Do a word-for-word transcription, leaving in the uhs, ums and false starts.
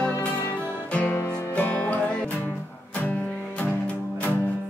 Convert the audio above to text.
Don't wait.